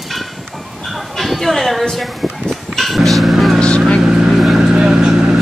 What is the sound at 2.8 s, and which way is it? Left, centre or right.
Music, centre.